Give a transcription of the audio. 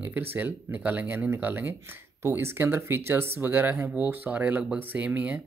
फिर सेल निकालेंगे या नहीं निकालेंगे। तो इसके अंदर फीचर्स वगैरह हैं वो सारे लगभग सेम ही हैं।